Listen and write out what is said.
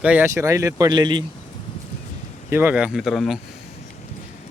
काही अशी राहिलेत पडलेली. हे बघा मित्रांनो.